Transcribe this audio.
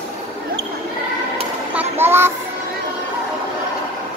14.